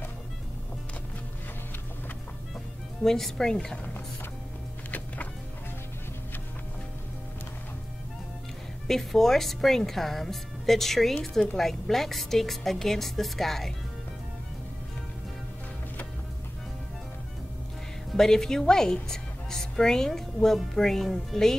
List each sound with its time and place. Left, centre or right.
3.0 s a woman's voice: centre
4.9 s music: left
8.8 s a woman's voice: centre
18.1 s a woman's voice: centre